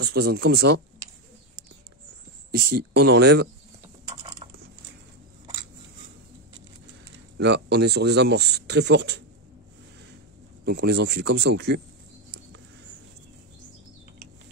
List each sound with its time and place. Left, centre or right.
0.0 s speech: right
2.5 s speech: right
4.4 s a sound: right
7.3 s speech: right
10.6 s speech: right